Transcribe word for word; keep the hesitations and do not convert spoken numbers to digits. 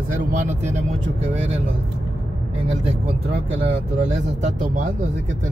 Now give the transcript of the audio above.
El ser humano tiene mucho que ver en los, en el descontrol que la naturaleza está tomando, así que